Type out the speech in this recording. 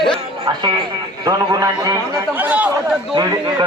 अशी 2 गुणांची.